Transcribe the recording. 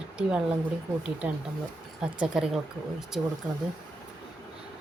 ഇരട്ടി വെള്ളം കൂടി കൂട്ടിയിട്ടാണ് നമ്മൾ പച്ചക്കറികൾക്ക് ഒഴിച്ച് കൊടുക്കുന്നത്.